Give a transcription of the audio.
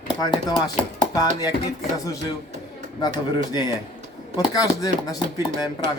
Panie Tomaszu, pan jak nikt zasłużył na to wyróżnienie. Pod każdym naszym filmem prawie.